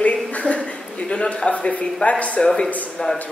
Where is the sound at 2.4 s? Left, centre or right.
Left.